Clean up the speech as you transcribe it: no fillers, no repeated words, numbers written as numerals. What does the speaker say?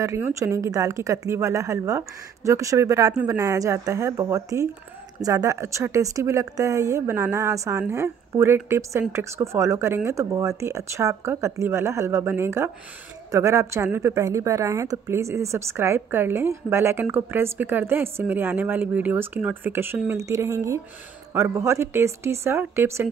कर रही हूँ चने की दाल की कतली वाला हलवा, जो कि शबे बारात में बनाया जाता है। बहुत ही ज़्यादा अच्छा टेस्टी भी लगता है, ये बनाना आसान है। पूरे tips and tricks को फॉलो करेंगे तो बहुत ही अच्छा आपका कतली वाला हलवा बनेगा। तो अगर आप चैनल पे पहली बार आए हैं तो प्लीज़ इसे सब्सक्राइब कर लें, बेल आइकन को प्रेस भी कर दें, इससे मेरी आने वाली वीडियोस की नोटिफिकेशन मिलती रहेंगी। और बहुत ही टेस्टी सा टिप्स एंड